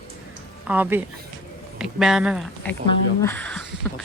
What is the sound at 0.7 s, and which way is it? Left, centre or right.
A woman's voice, centre.